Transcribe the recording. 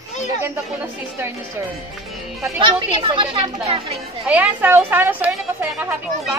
Ang gaganda po ng sister niyo, sir. Pati kutis, ang gaganda. Ayan, sa Usana, sir, napasaya ka. Happy po ba?